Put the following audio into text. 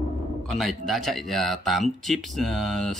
Con này đã chạy 8 chip.